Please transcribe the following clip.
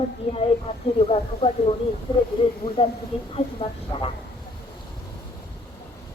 이하의 과태료가 부과되오니 쓰레기를 무단 투기하지 맙시다.